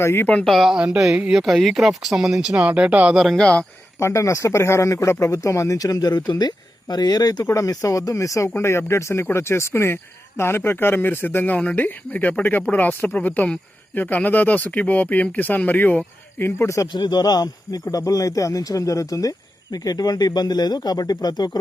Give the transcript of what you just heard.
ఈ పంట అంటే ఈ యొక్క ఈ క్రాప్కి సంబంధించిన డేటా ఆధారంగా పంట నష్టపరిహారాన్ని కూడా ప్రభుత్వం అందించడం జరుగుతుంది. మరి ఏ రైతు కూడా మిస్ అవ్వద్దు. మిస్ అవ్వకుండా ఈ అప్డేట్స్ అన్ని కూడా చేసుకుని దాని ప్రకారం మీరు సిద్ధంగా ఉండండి. మీకు ఎప్పటికప్పుడు రాష్ట్ర ప్రభుత్వం ఈ యొక్క అన్నదాత సుఖీభవ, పిఎం కిసాన్ మరియు ఇన్పుట్ సబ్సిడీ ద్వారా మీకు డబ్బులను అయితే అందించడం జరుగుతుంది. మీకు ఎటువంటి ఇబ్బంది లేదు. కాబట్టి ప్రతి ఒక్కరు.